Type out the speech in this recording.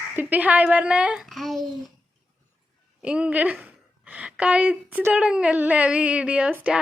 പിപ്പി hi പറഞ്ഞേ. ഇങ്ങ കഴിച്ചു തുടങ്ങല്ലേ, വീഡിയോ.